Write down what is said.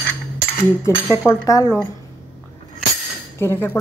Y tienes que cortarlo. Tienes que